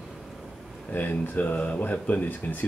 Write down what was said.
And what happened is you can see